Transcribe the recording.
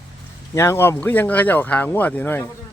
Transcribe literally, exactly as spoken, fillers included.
ยางอ้อมคือยังเขาเจ้าขางัวติน้อย